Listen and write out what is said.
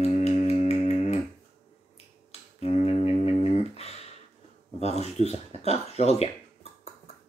On va ranger tout ça, d'accord? Je reviens.